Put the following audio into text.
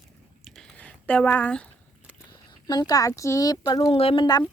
แต่ว่า มันกะกีบปะลุงเอ้ยมันดำ